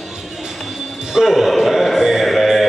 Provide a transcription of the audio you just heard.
Score per